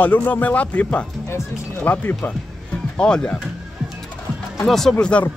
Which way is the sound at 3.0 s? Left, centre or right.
Centre.